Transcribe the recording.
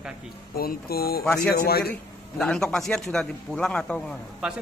Kaki. Untuk pasien sendiri, untuk pasien sudah dipulang atau? Pasien.